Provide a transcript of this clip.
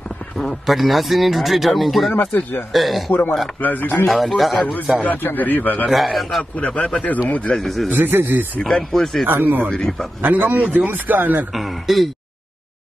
But nhasi ini ndikutoita Kukura nemasteji aya. Kukura mwana. Plus you can force to the river. Kana akura paya patazomuudzira zvese. Zvese zvese. You can't force it to the river. Handingamuudze musikana ka.